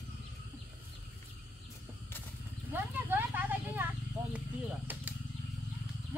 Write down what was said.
Dẫn cái dưới ta đây chứ nhỉ? Có những tia là.